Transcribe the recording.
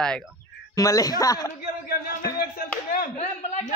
आएगा। मलेगा।